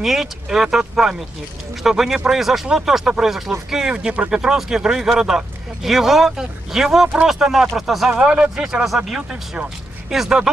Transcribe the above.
Этот памятник, чтобы не произошло то, что произошло в Киеве, в Днепропетровске и в других городах. Его просто-напросто завалят здесь, разобьют и все. И сдадут.